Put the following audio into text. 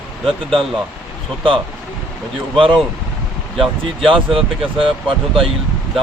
रक्तदानला स्वतः म्हणजे उभा राहून जास्तीत जास्त रक्त कसं पाठवता येईल.